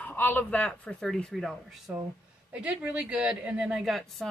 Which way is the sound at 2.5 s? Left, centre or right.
Centre.